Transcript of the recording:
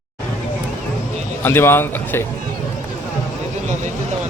അന്തിമാ.